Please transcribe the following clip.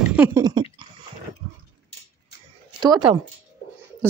Кто там?